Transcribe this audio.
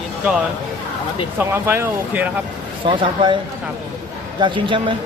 ก็ สองสามไฟต์ก็โอเคแล้วครับ สองสามไฟต์ ครับผม อยากชิงแชมป์ไหม